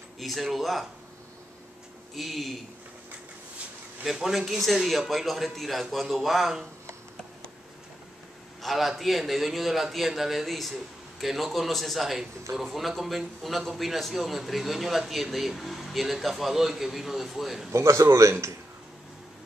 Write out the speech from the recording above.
Y se lo da. Y le ponen 15 días para irlo a retirar. Cuando van a la tienda, el dueño de la tienda le dice que no conoce a esa gente, pero fue una combinación entre el dueño de la tienda y el estafador que vino de fuera. Póngase los lentes.